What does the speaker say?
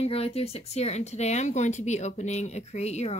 Girly36 here, and today I'm going to be opening a Create Your